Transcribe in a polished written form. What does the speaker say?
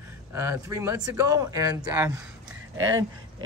3 months ago, and.